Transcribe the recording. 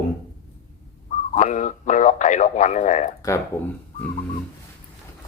มันล็อกไข่ล็อกมันยังไงอะ ครับผม